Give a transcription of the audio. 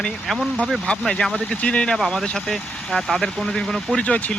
এমনভাবে ভাব নাই যে আমাদেরকে চিনেই না বা আমাদের সাথে তাদের কোনোদিন কোনো পরিচয় ছিল।